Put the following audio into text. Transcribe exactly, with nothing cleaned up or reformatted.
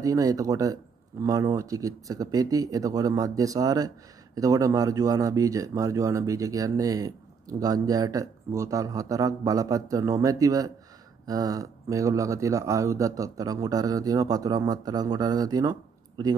තියෙනවා. එතකොට මනෝ චිකිත්සක පෙති, එතකොට මද්‍යසාර, එතකොට මර්ජුවානා බීජ. මර්ජුවානා බීජ කියන්නේ ගංජාට බෝතල් හතරක් බලපත්‍ර නොමැතිව මේගොල්ලෝ ළඟ තියලා ආයුධත් අත්අඩංගුවට අරගෙන තියෙනවා, පතුරම් අත්අඩංගුවට අරගෙන තියෙනවා. ඉතින්.